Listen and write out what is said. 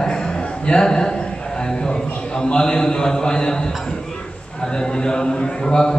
Ya, nah itu amalin doa-doanya ada di dalam doa.